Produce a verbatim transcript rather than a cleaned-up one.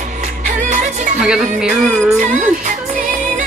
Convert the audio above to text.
Oh my god, that mirror room.